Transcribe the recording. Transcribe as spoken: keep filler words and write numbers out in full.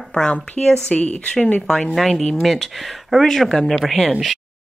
Brown P S C, extremely fine, ninety, mint, original gum, never hinged.